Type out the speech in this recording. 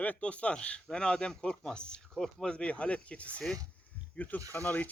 Evet dostlar, ben Adem Korkmaz. Korkmaz Bey Halep Keçisi YouTube kanalı.